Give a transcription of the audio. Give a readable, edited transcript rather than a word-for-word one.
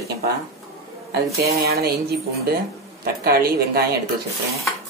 இருக்கேன்ப்பா. அதுக்கு தேவையானதை இஞ்சி பூண்டு, தக்காளி, வெங்காயம் எடுத்து வச்சுருக்கேன்.